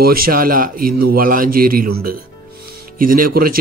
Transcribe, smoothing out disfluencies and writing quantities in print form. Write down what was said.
ഗോശാല ഇന്ന് വളാഞ്ചേരിയിലുണ്ട്. ഇതിനെക്കുറിച്ച്.